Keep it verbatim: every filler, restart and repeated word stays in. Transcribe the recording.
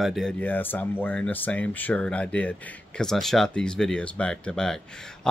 I did. Yes, I'm wearing the same shirt I did because I shot these videos back to back.